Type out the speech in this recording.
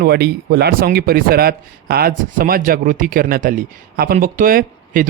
वाडी व लाडसावंगी परिसरात आज समाजजागृती करण्यात आली. आपण बघतोय हे.